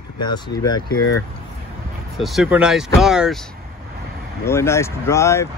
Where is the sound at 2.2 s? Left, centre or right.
Centre.